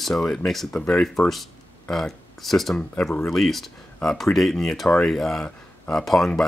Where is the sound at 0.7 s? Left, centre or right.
Centre.